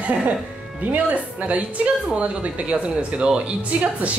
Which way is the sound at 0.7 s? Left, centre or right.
Right.